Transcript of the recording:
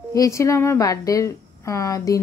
এই ছিল আমার বার্থডের দিন।